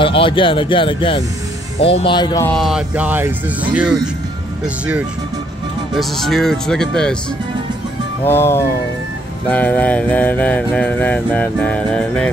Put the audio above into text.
Again, again, again. Oh my God, guys, this is huge. This is huge. This is huge. Look at this. Oh.